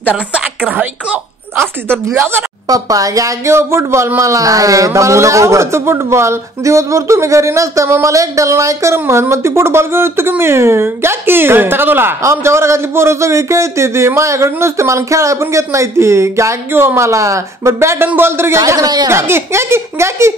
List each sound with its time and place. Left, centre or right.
0.3 s speech: centre
2.0 s speech: right
2.7 s speech: right
18.8 s speech: right
19.0 s speech: right